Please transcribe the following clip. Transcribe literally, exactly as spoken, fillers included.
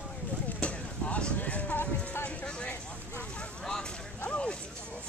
Awesome.